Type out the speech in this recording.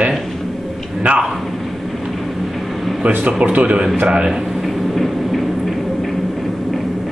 No! Questo portone devo entrare.